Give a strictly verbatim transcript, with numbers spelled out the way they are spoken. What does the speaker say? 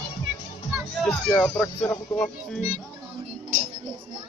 Dětské atrakce nafukovací.